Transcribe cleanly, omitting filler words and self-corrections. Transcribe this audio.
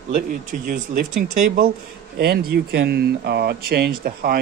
to use lifting table, and you can change the height.